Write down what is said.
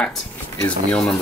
That is meal number